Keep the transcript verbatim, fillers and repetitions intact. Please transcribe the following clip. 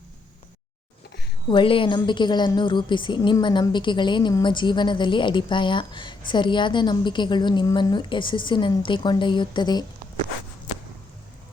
ಒಳ್ಳೆಯ ನಂಬಿಕೆಗಳನ್ನು ರೂಪಿಸಿ. ನಿಮ್ಮ ನಂಬಿಕೆಗಳೇ ನಿಮ್ಮ ಜೀವನದಲ್ಲಿ ಅಡಿಪಾಯ. ಸರಿಯಾದ ನಂಬಿಕೆಗಳು ನಿಮ್ಮನ್ನು ಯಶಸ್ಸಿನತ್ತ ಕೊಂಡೊಯ್ಯುತ್ತದೆ.